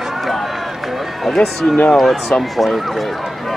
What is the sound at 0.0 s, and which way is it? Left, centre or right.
Run, centre.